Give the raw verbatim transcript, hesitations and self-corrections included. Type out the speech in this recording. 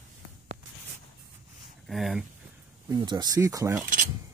And we use a C-clamp.